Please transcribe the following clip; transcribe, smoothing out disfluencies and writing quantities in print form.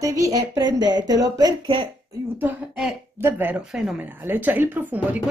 E prendetelo perché, aiuto, è davvero fenomenale. Cioè il profumo di